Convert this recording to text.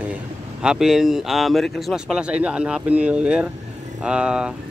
Happy Merry Christmas pala sa inyo and Happy New Year.